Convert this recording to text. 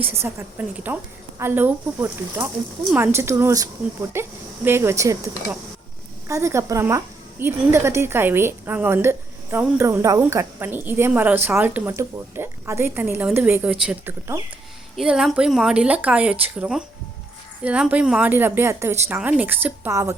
பீசஸாக கட் பண்ணிக்கிட்டோம். அதில் உப்பு போட்டுக்கிட்டோம். உப்பு மஞ்சத்தூளும் ஒரு ஸ்பூன் போட்டு வேக வச்சு எடுத்துக்கிட்டோம். அதுக்கப்புறமா இந்த கத்திரிக்காயவே நாங்கள் வந்து ரவுண்ட் ரவுண்டாகவும் கட் பண்ணி இதே மாதிரி சால்ட்டு மட்டும் போட்டு அதே தண்ணியில் வந்து வேக வச்சு எடுத்துக்கிட்டோம். இதெல்லாம் போய் மாடியில் காய வச்சுக்கிறோம். இதெல்லாம் போய் மாடியில் அப்படியே அத்தை வச்சுட்டாங்க. நெக்ஸ்ட்டு பாவக்காய்.